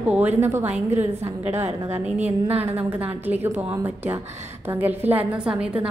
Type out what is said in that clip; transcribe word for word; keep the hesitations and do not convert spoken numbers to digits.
പോരുന്നപ്പോൾ ഭയങ്കര ഒരു സങ്കടമായിരുന്നു. കാരണം ഇനി എന്നാണ് നമുക്ക് നാട്ടിലേക്ക് പോകാൻ പറ്റുക? അപ്പം ഗൾഫിലായിരുന്ന സമയത്ത്.